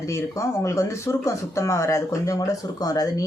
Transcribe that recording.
இருக்கும். உங்களுக்கு வந்து சுருக்கம் சுத்தமாக வராது, கொஞ்சம் கூட சுருக்கம் வராது.